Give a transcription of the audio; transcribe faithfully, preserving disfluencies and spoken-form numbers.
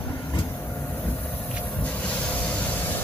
(no speech)